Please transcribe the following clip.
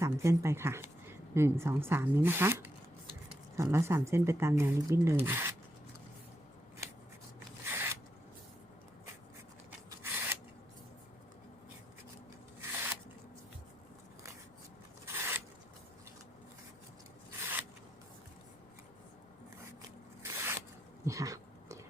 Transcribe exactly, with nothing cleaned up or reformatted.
สามเส้นไปค่ะ หนึ่ง สอง สามนี้นะคะ สอดลอดสามเส้นไปตามแนวริบบิ้นเลย นี่ค่ะ